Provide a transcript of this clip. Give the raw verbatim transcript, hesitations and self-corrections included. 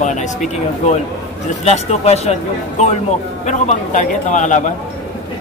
Na speaking of goal, just last two question, yung goal mo, meron ka bang target na makalaban?